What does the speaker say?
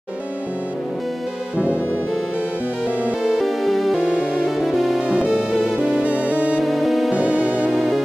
(no speech)